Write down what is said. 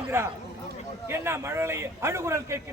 என்ன மழலை அழுகுரல் கேட்கின்ற.